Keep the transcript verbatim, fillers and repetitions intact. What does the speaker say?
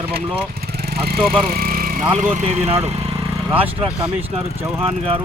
సందర్భంలో అక్టోబరు నాలుగో తేదీ నాడు రాష్ట్ర కమిషనర్ చౌహాన్ గారు.